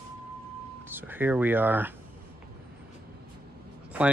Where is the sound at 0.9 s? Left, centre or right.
Centre.